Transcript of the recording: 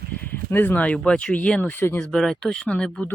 Не знаю, бачу, є, але сьогодні збирати точно не буду.